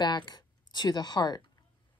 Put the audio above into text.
back to the heart.